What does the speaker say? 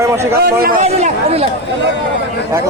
মাসে গাব, 9 মাস। এক।